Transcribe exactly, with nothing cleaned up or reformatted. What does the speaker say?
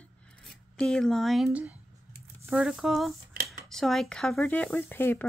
The lined vertical, so I covered it with paper.